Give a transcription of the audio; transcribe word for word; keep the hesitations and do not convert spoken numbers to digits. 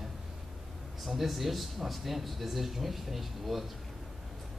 São desejos que nós temos, o desejo de um é diferente do outro.